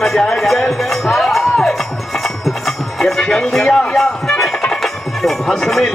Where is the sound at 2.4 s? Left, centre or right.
Centre.